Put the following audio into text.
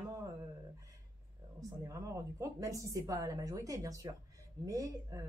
On s'en est vraiment rendu compte, même si c'est pas la majorité, bien sûr. Mais